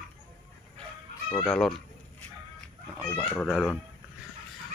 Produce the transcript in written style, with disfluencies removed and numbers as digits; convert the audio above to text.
Rodalon. Nah, obat Rodalon.